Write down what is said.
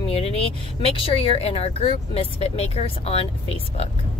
Community. Make sure you're in our group, Misfit Makers, on Facebook.